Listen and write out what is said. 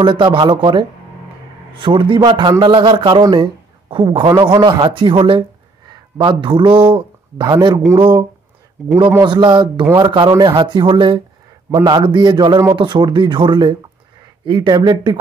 হলে তা ভালো করে। সর্দি বা ঠান্ডা লাগার কারণে খুব ঘন ঘন হাঁচি হলে বা ধুলো, ধানের গুঁড়ো, গুঁড়ো মশলা ধোঁয়ার কারণে হাঁচি হলে বা নাক দিয়ে জলের মতো সর্দি ঝরলে এই ট্যাবলেটটি।